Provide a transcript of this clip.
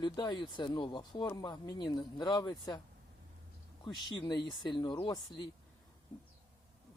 Наблюдаю, це нова форма, мені нравится. Кущі в неї сильно рослі.